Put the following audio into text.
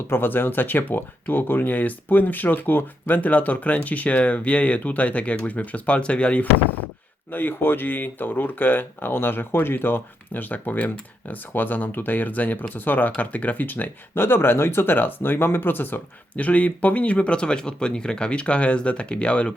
Odprowadzająca ciepło. Tu ogólnie jest płyn w środku, wentylator kręci się, wieje tutaj, tak jakbyśmy przez palce wiali. No i chłodzi tą rurkę, a ona, że chłodzi, to, że tak powiem, schładza nam tutaj rdzenie procesora, karty graficznej. No dobra, no i co teraz? No i mamy procesor. Jeżeli powinniśmy pracować w odpowiednich rękawiczkach ESD, takie białe lub